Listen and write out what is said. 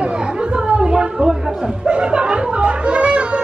Oh, I have some.